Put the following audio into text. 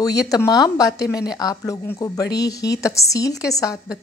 तो ये तमाम बातें मैंने आप लोगों को बड़ी ही तफसील के साथ।